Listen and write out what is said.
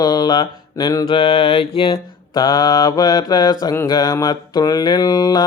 நின்ற தாவர சங்கமத்துள்.